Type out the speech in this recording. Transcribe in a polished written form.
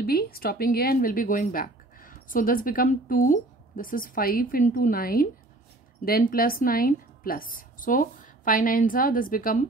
Be stopping here and will be going back. So this become 2, this is 5 into 9, then plus 9 plus. So 5 nines are, this become.